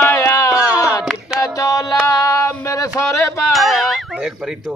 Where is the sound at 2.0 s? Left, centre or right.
Left.